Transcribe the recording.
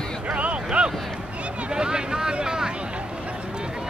You're on, go. You got it, Jamie.